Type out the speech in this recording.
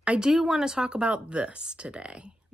I do want to talk about this today.